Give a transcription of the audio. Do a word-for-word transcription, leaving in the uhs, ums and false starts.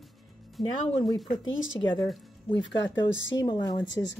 Now when we put these together, we've got those seam allowances.